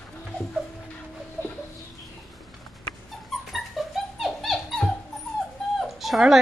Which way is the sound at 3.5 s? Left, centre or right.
Centre.